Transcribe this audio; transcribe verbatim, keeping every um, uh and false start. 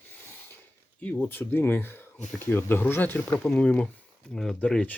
І от сюди ми отакий от догружатель пропонуємо. Е, До речі,